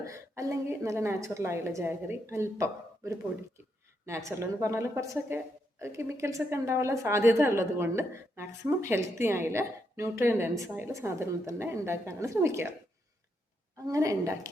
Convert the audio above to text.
അല്ലെങ്കിൽ നല്ല നാച്ചുറലായുള്ള ജാഗറി അല്പം ഒരു പൊടിക്ക്, നാച്ചുറൽ എന്ന് പറഞ്ഞാൽ കുറച്ചൊക്കെ കെമിക്കൽസൊക്കെ ഉണ്ടാവാനുള്ള സാധ്യത ഉള്ളത് കൊണ്ട് മാക്സിമം ഹെൽത്തി ആയുള്ള ന്യൂട്രിയൻ ഡെൻസ് ആയുള്ള സാധനങ്ങൾ തന്നെ ഉണ്ടാക്കാനാണ് ശ്രമിക്കുക. അങ്ങനെ ഉണ്ടാക്കി.